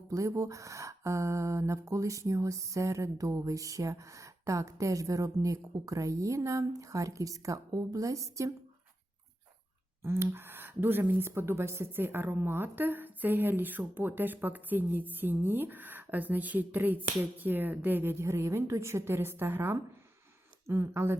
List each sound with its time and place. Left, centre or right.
0.1 s speech: right
10.0 s a woman's voice: right
11.9 s a woman's voice: right